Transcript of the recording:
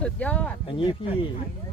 สุดยอด อย่างนี้พี่